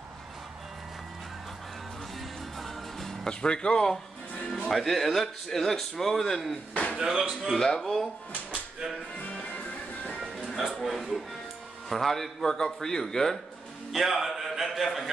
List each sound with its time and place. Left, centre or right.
3.3 s speech: left
4.6 s a man's voice: centre
6.7 s a sound: left
7.0 s speech: centre
7.5 s a man's voice: centre
10.8 s a man's voice: centre
13.9 s a man's voice: centre